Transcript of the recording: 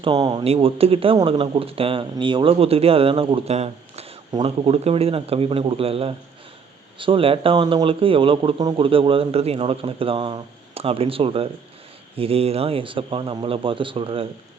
நீ ஒத்துக்கிட்ட, உனக்கு நான் கொடுத்துட்டேன். நீ எவ்வளோக்கு ஒத்துக்கிட்டியோ அதை தான் நான் கொடுத்தேன். உனக்கு கொடுக்க வேண்டியது நான் கம்மி பண்ணி கொடுக்கலல்ல. ஸோ லேட்டாக வந்தவங்களுக்கு எவ்வளோ கொடுக்கணும் கொடுக்கக்கூடாதுன்றது என்னோடய கணக்கு தான் அப்படின்னு சொல்கிறாரு. இதே தான் ஏசப்பா நம்மளை பார்த்து சொல்கிறாரு.